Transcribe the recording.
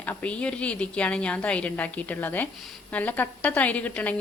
അപ്പോൾ ഈ ഒരു രീതിക്കാണ് ഞാൻ തൈര് ഉണ്ടാക്കിയിട്ടുള്ളത്. നല്ല കട്ട തൈര് കിട്ടണമെങ്കിൽ.